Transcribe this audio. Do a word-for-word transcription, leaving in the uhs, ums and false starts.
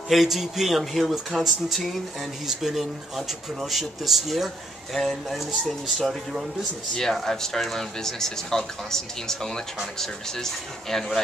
Hey D P, I'm here with Constantine, and he's been in entrepreneurship this year, and I understand you started your own business. Yeah, I've started my own business. It's called Constantine's Home Electronic Services, and what I